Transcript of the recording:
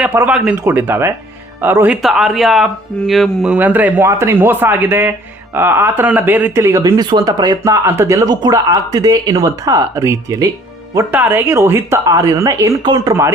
ಪರವಾಗಿ ನಿಂತ್ಕೊಂಡಿದ್ದಾವೆ. ರೋಹಿತ್ ಆರ್ಯ ಅಂದ್ರೆ ಆತನಿಗೆ ಮೋಸ ಆಗಿದೆ, ಆತನನ್ನ ಬೇರೆ ರೀತಿಯಲ್ಲಿ ಈಗ ಬಿಂಬಿಸುವಂತ ಪ್ರಯತ್ನ ಅಂಥದ್ದೆಲ್ಲವೂ ಕೂಡ ಆಗ್ತಿದೆ ಎನ್ನುವಂತಹ ರೀತಿಯಲ್ಲಿ ಒಟ್ಟಾರೆಯಾಗಿ ರೋಹಿತ್ ಆರ್ಯನನ್ನ ಎನ್ಕೌಂಟರ್ ಮಾಡಿ.